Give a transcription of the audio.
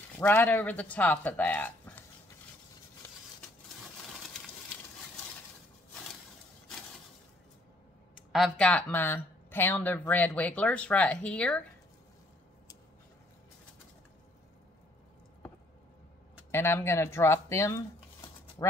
Right over the top of that. I've got my pound of red wigglers right here. And I'm going to drop them right